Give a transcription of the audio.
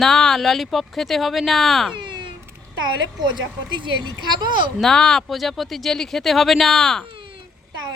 না, ললিপপ খেতে হবে না। তাহলে প্রজাপতি জেলি খাবো? না, প্রজাপতি জেলি খেতে হবে না। তাহলে।